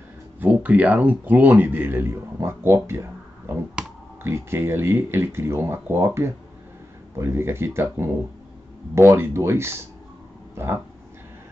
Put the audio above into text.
Vou criar um clone dele ali, ó, uma cópia. Então, cliquei ali, ele criou uma cópia. Pode ver que aqui está como Body 2, tá?